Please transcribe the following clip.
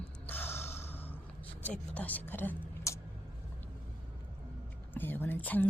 진짜 이쁘다 색깔은. 네, 이거는.